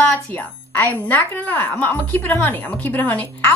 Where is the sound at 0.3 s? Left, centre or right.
Left.